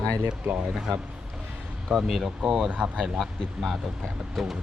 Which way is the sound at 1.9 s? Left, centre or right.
Centre.